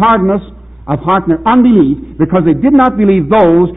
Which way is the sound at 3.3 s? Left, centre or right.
Centre.